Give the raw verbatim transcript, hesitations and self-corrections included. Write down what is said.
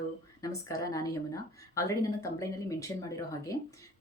ನಮಸ್ಕಾರ, ನಾನು ಯಮುನಾ. ಆಲ್ರೆಡಿ ನಾನು ತಮ್ಲೈನಲ್ಲಿ ಮೆನ್ಷನ್ ಮಾಡಿರೋ ಹಾಗೆ.